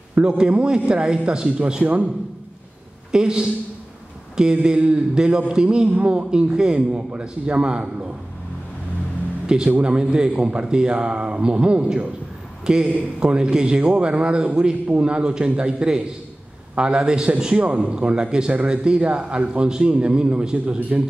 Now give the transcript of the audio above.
Lo que muestra esta situación es que del optimismo ingenuo, por así llamarlo, que seguramente compartíamos muchos, que con el que llegó Bernardo Grinspun al 83, a la decepción con la que se retira Alfonsín en 1981,